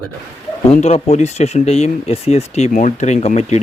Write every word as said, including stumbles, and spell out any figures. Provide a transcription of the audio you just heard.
Poonthura police സ്റ്റേഷന്റെയും S C S T monitoring കമ്മിറ്റിയുടെയും.